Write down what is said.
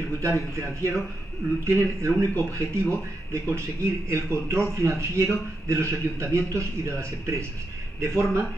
Tributario y Financiero tienen el único objetivo de conseguir el control financiero de los ayuntamientos y de las empresas, de forma